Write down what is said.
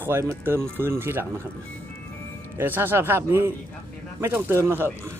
คอยมาเติมฟืนทีหลังนะครับ แต่ถ้าสภาพนี้ ไม่ต้องเติมนะครับ